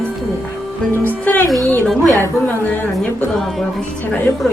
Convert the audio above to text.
했습니다. 좀 스트랩이 너무 얇으면 안 예쁘더라고요. 그래서 제가 일부러